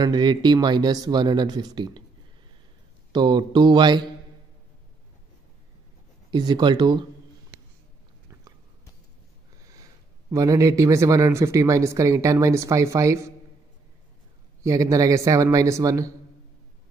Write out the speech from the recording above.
180 minus 115, तो 2y is equal to 180 में से 115 माइनस करेंगे, 10 माइनस 5 5, यहाँ कितना रह गया 7 माइनस 1।